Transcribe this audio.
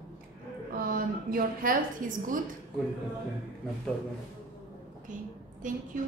Your health is good? Good, good, good. No problem. Okay, thank you.